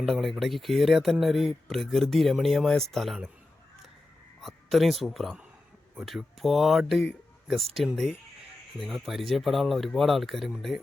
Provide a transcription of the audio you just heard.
ഇവിടേക്ക് കയറിയാൽ തന്നെ ഒരു പ്രകൃതി രമണീയമായ സ്ഥലമാണ്. അത്രയും സൂപ്പറാണ്. ഒരുപാട് ഗസ്റ്റ് ഉണ്ട്, നിങ്ങൾ പരിചയപ്പെടാനുള്ള ഒരുപാട് ആൾക്കാരുമുണ്ട്.